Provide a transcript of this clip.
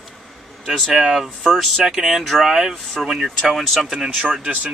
Does have first, second, and drive for when you're towing something in short distance.